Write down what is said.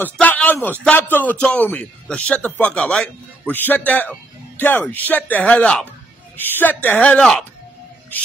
Stop talking to me. So shut the fuck up, right? Well, Karen, shut the hell up. Shut the hell up.